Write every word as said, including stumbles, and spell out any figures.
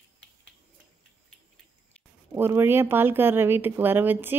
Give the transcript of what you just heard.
ஒரு வழியாக பால்காரரை வீட்டுக்கு வர வச்சு.